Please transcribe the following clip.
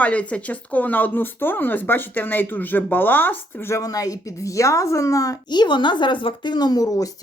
Частково на одну сторону, ось бачите, в неї тут вже баласт, вже вона і підв'язана, і вона зараз в активному рості.